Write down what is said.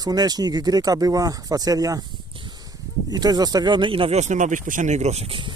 Słonecznik, gryka była, facelia. I to jest zostawione i na wiosnę ma być posiany groszek.